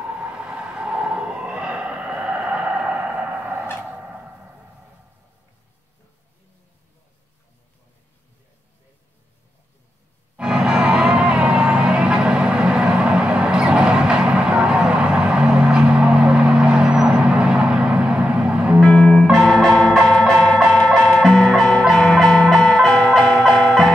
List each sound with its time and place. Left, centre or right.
0.0 s vehicle: centre
3.7 s a sound: right
10.3 s music: centre
18.8 s music: centre